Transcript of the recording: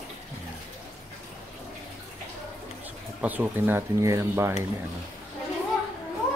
Ayan. So, pasukin natin ngayon ang bahay ni ano.